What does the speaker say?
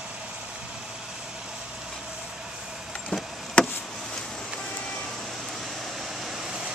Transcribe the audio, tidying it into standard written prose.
(no speech)